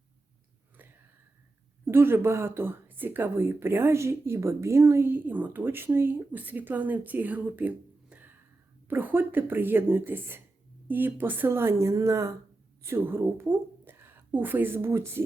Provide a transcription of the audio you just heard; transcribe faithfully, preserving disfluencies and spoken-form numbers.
Дуже багато цікавої пряжі, і бобінної, і моточної у Світлани в цій групі. Проходьте, приєднуйтесь. І посилання на цю групу у Фейсбуці.